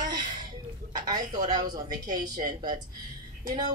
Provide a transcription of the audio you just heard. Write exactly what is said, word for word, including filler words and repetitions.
I thought I was on vacation, but you know.